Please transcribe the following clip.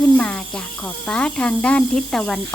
ขึ้นมาจากขอบฟ้าทางด้านทิศตะวัน